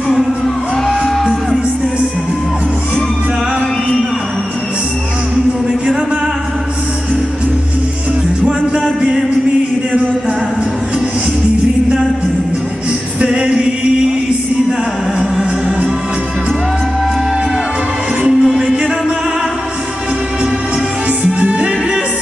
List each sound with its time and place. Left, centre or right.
0.8 s music: centre
13.2 s music: right
18.4 s music: centre
21.2 s music: right